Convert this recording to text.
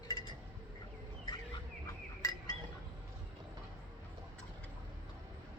(no speech)